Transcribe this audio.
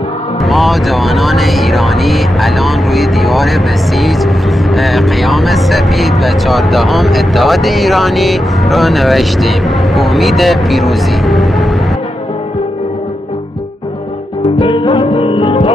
ما جوانان ایرانی الان روی دیوار بسیج قیام سپید و 14 اتحاد ایرانی را نوشتیم. به امید پیروزی.